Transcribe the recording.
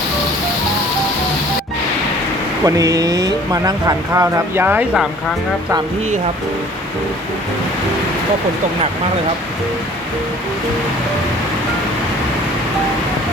วันนี้มานั่งทานข้าวนะครับ ย้าย3ครั้งครับ3ที่ครับ ก็ฝนตกหนักมากเลยครับ